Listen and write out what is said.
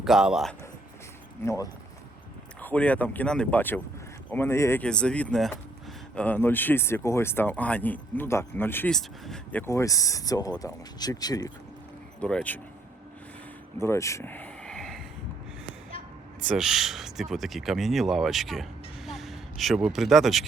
Кава. Ну, от. Хулі я там кіна не бачив. У мене є якесь завітне 0,6 якогось там. А, ні, ну так, 0,6 якогось цього там. Чик-чирік. До речі. До речі. Це ж, типу, такі кам'яні лавочки. Щоб придаточки.